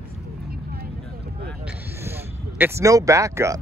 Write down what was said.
It's no backup.